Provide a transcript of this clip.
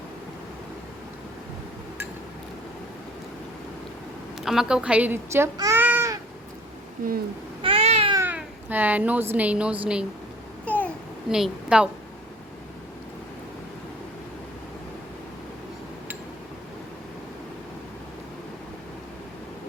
আমাকেও খাইয়ে দিচ্ছে। হুম, হ্যাঁ, নোজ নেই, নোজ নেই, নেই, দাও।